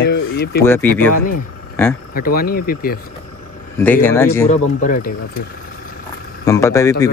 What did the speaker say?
ये पूरा PPF है, हटवानी है PPF। देख लेना जी, पूरा बम्पर हटेगा फिर। बम्पर पे भी।